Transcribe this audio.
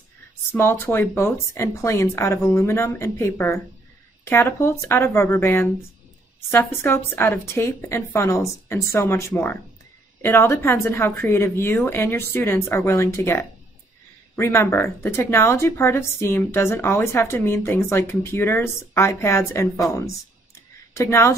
small toy boats and planes out of aluminum and paper, catapults out of rubber bands, stethoscopes out of tape and funnels, and so much more. It all depends on how creative you and your students are willing to get. Remember, the technology part of STEAM doesn't always have to mean things like computers, iPads, and phones. Technology